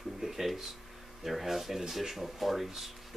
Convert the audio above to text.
The case. There have been additional parties.